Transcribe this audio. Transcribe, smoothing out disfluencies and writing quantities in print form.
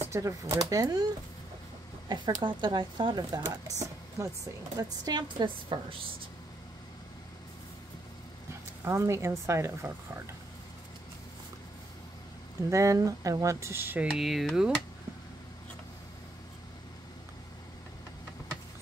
Instead of ribbon. I forgot that I thought of that. Let's see. Let's stamp this first on the inside of our card. And then I want to show you.